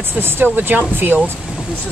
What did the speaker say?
It's still the jump field. This